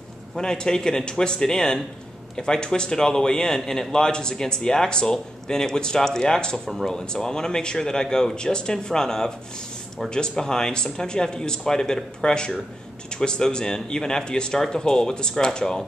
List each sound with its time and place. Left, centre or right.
0.4 s a man's voice: centre